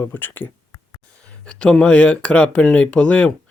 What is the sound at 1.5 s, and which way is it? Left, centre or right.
Speech, centre.